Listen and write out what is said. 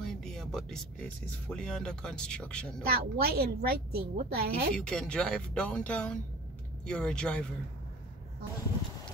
Idea, but this place is fully under construction though. That white and red thing, what the heck? If you can drive downtown, you're a driver.